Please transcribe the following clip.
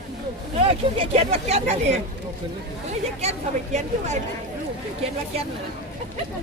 เออคือเขียนว่าแก่นนะนี่ เอออย่าแก่นเขาไปเขียนคือว่าลูกคือเขียนว่าแก่นน่ะ